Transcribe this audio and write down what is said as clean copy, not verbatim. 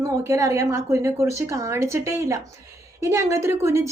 നോക്കിയാൽ അറിയാം ആ കുഞ്ഞിനെ കുറിച്ച് കാണിച്ചിട്ടേ ഇല്ല. ഇനി അങ്ങനത്തെ ഒരു കുഞ്ഞ്.